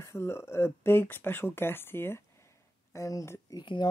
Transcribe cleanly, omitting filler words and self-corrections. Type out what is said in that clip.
A big special guest here, and you can